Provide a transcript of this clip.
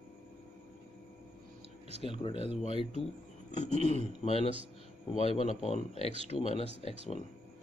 It's calculated as y2 minus y1 upon x2 minus x1.